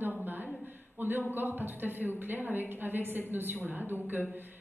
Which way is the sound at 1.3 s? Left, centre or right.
Right.